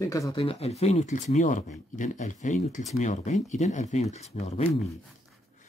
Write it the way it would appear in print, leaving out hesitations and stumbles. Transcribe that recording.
إذا كتعطينا 2340. إذا 2340، إذا 2340 minutes.